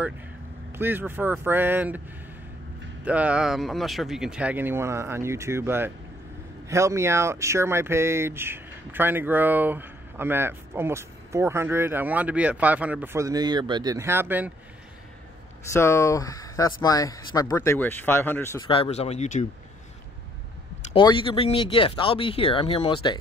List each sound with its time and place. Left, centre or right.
0.7 s speech: centre
3.1 s speech: centre
15.7 s speech: centre
18.7 s speech: left
20.9 s speech: left